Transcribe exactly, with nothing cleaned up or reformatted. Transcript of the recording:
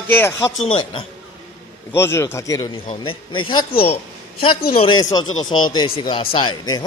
け初のやな。ごじゅうかけるにほんね。ね、ひゃくを、ひゃくのレースをちょっと想定してくださいね。